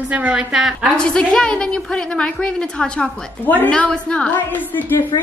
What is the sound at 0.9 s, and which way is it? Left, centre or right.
A woman's voice, centre.